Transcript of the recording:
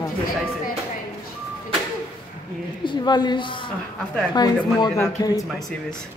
She values After I hold the money, then I'll keep it to my savings.